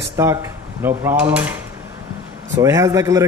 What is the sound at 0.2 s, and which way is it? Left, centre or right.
Speech, centre.